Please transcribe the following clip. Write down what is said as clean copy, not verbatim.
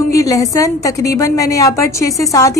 लहसुन तकरीबन मैंने यहाँ पर 6 से 7 ही।